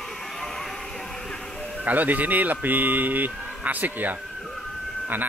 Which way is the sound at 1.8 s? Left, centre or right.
Right.